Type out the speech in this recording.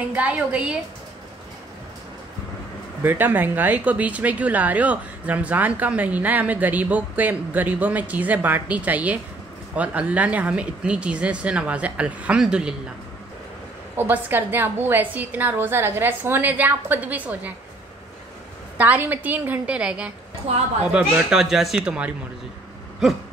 महंगाई हो गई है। बेटा महंगाई को बीच में क्यों ला रहे हो? रमज़ान का महीना है, हमें गरीबों में चीज़ें बांटनी चाहिए और अल्लाह ने हमें इतनी चीज़ें से नवाजा, अल्हम्दुलिल्लाह। ओ बस कर दें अबू, वैसे ही इतना रोज़ा लग रहा है, सोने दें, आप खुद भी सो जाएं। तारी में 3 घंटे रह गए। ख्वाब आ अबे बेटा जैसी तुम्हारी मर्जी।